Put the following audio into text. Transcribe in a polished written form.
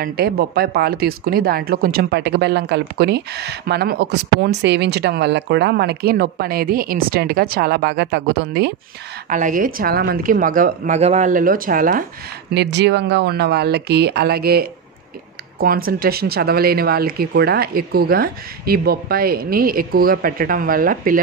అంటే బొప్పాయి పాలు తీసుకుని దాంట్లో కొంచెం పటిక బెల్లం కలుపుకొని మనం ఒక స్పూన్ సేవించడం వల్ల కూడా మనకి నొప్పి అనేది ఇన్స్టెంట్గా చాలా బాగా తగ్గుతుంది. అలాగే చాలామందికి మగవాళ్ళలో చాలా నిర్జీవంగా ఉన్న వాళ్ళకి, అలాగే కాన్సన్ట్రేషన్ చదవలేని వాళ్ళకి కూడా ఎక్కువగా ఈ బొప్పాయిని ఎక్కువగా పెట్టడం వల్ల పిల్లలు.